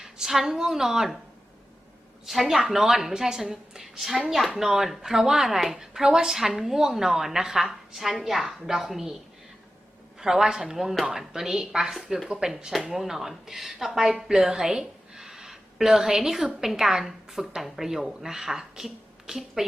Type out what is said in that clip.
ฉันง่วงนอน ฉันอยากนอน ไม่ใช่ฉัน ฉันอยากนอน เพราะว่าอะไร เพราะว่าฉันง่วงนอนนะคะ ฉันอยาก dormir เพราะว่าฉันง่วงนอน ตัวนี้ parce que ก็เป็นฉันง่วงนอน ต่อไป pleurer pleurer นี่คือเป็นการฝึกแต่งประโยคนะคะ คิดคิดประ